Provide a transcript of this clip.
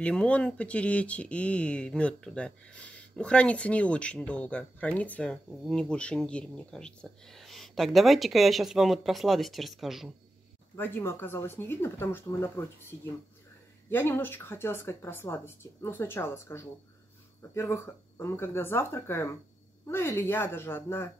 Лимон потереть и мед туда. Ну, хранится не очень долго. Хранится не больше недели, мне кажется. Так, давайте-ка я сейчас вам вот про сладости расскажу. Вадима оказалось не видно, потому что мы напротив сидим. Я немножечко хотела сказать про сладости. Но сначала скажу. Во-первых, мы когда завтракаем, ну или я даже одна.